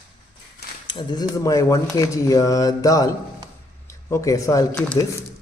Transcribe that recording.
This is my 1 kg dal. Okay, so I'll keep this.